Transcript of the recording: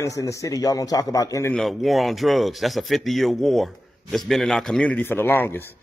In the city, y'all don't talk about ending the war on drugs. That's a 50-year war that's been in our community for the longest.